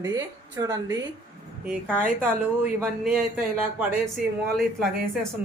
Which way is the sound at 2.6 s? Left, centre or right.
Centre.